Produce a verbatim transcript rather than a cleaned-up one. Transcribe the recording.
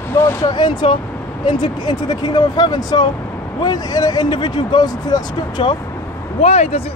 No one shall enter into, into the kingdom of heaven. So when an individual goes into that scripture, why does it